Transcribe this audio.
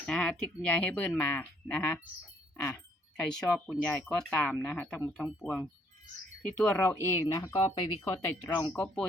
นะคะที่คุณยายให้เบิ้ลมานะคะ อ่ะใครชอบคุณยายก็ตามนะคะทั้งหมดทั้งปวง ที่ตัวเราเองนะคะก็ไปวิเคราะห์ไตร่ตรองก็โปร